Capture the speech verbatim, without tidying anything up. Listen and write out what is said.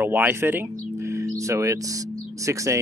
Y fitting. So it's six A.